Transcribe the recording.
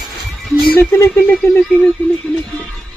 Laki, laki, laki, laki, laki, laki, laki.